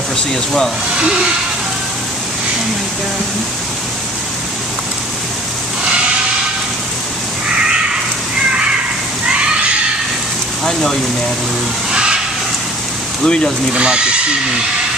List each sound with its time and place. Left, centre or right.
0.3 s speech: centre
0.9 s hiss: centre
10.6 s speech: centre
11.9 s a sound: centre
13.2 s speech: centre
13.7 s speech: centre